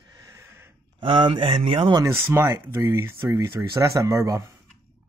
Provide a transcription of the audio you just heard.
And the other one is Smite 3v3. So that's that MOBA.